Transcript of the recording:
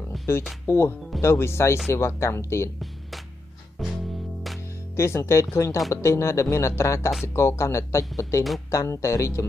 គឺឆ្ពោះទៅវិស័យសេវាកម្មទៀត។ គេសង្កេតឃើញថាប្រទេសណាដែលមានអត្រាកសិករកាន់តែតិចប្រទេសនោះកាន់តែរីកចម្